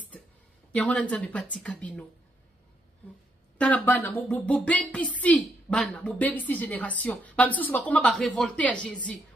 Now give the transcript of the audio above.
Yango na Nzambe mpe atika bino. Tala bana, bobebisi bana, bobebisi génération. Bamisusu bakóma barévolté ya Jésus.